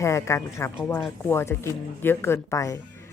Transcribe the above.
ร์กันค่ะ เพราะว่ากลัวจะกินเยอะเกินไป